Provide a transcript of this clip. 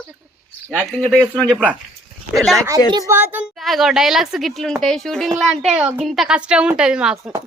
Acting ఎట్లా చేస్తున్నాను చెప్పురా. డైలాగ్స్ గిట్లుంటాయి షూటింగ్ లో, అంటే ఇంత కష్టం ఉంటది మాకు.